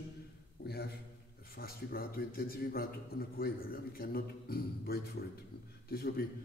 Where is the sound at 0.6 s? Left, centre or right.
Left.